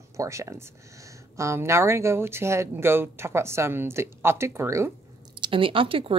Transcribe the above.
Portions. Now we're going to go ahead and go talk about the optic groove. And the optic groove